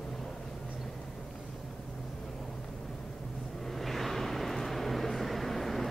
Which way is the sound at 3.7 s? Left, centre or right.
Centre.